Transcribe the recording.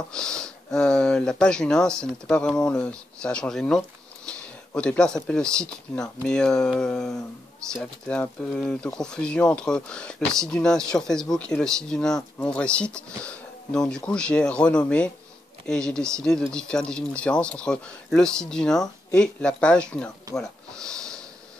La page du nain, ce n'était pas vraiment le... Ça a changé de nom. Au départ, ça s'appelait le site du nain. Mais il y avait un peu de confusion entre le site du nain sur Facebook et le site du nain, mon vrai site. Donc du coup, j'ai renommé et j'ai décidé de faire une différence entre le site du nain et la page du nain. Voilà.